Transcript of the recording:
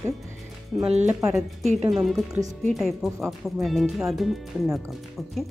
നല്ല പരത്തിയിട്ട് നമുക്ക് crispy type of അപ്പം വേണമെങ്കിൽ അതും ഉണ്ടാക്കാം. ഓക്കെ.